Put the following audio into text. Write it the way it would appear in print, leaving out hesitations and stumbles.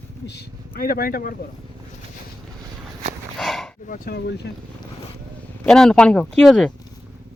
ইস, পানিটা বার করো। পারছে না বলছে। এ না, পানি খাও। কি হয়েছে?